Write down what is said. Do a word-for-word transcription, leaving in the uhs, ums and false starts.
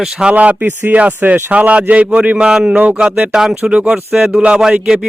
শালা পিছিয়ে আছে। শালা যেই পরিমাণ নৌকাতে টান শুরু করছে, দুলাভাইকে।